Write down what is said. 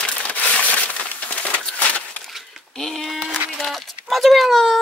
And we got mozzarella.